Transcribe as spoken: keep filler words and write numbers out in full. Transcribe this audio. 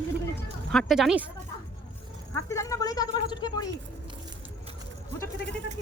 হাঁটতে জানিস? হাঁটতে জানি না বলেই তো এতবার হোঁচট খেয়ে পড়ি। হোঁচট খেতে খেতে।